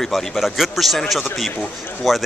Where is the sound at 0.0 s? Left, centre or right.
Centre.